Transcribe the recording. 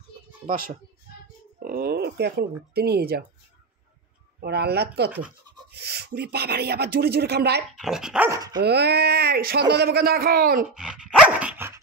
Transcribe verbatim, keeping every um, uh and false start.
বসো, ওকে এখন ঘুরতে নিয়ে যাও। ওর আহ্লাদ কত। ওরে বাবারে, আবার জোরে জোরে কামড়ায়। ওই সন্ধ্যা দেবো কেন এখন?